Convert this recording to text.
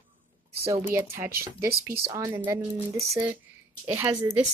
So we attach this piece on, and then this it has this.